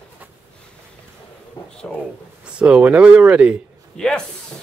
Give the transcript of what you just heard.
So whenever you're ready. Yes.